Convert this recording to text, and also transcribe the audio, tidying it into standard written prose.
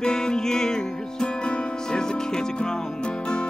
Been years since the kids are grown.